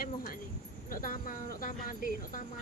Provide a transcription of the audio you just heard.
Demo hak ni. Nok tama, nok tama adik, nok tama.